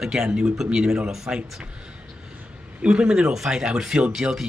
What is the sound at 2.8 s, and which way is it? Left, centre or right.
Speech, right.